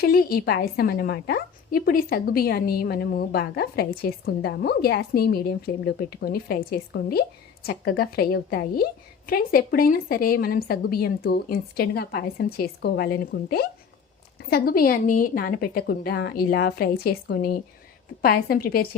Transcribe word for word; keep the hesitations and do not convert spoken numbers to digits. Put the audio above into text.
ఈ పాయసం అన్నమాట. ఇప్పుడు ఈ సగ్గుబియ్యాన్ని మనము బాగా ఫ్రై చేసుకుందాము. గ్యాస్ని మీడియం ఫ్లేమ్లో పెట్టుకొని ఫ్రై చేసుకోండి, చక్కగా ఫ్రై అవుతాయి. ఫ్రెండ్స్, ఎప్పుడైనా సరే మనం సగ్గుబియ్యంతో ఇన్స్టెంట్గా పాయసం చేసుకోవాలనుకుంటే సగ్గుబియ్యాన్ని నానబెట్టకుండా ఇలా ఫ్రై చేసుకొని పాయసం ప్రిపేర్.